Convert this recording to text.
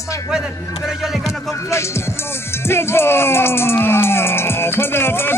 Mayweather, pero yo le gano con Floyd. ¡Tiempo! Fuerte el aplauso.